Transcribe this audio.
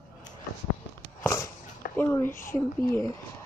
English champion.